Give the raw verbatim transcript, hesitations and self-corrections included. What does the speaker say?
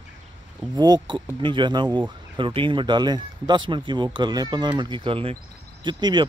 Walk अपनी जो है ना वो रूटीन में डालें। दस मिनट की वॉक कर लें, पंद्रह मिनट की कर लें, जितनी भी आप।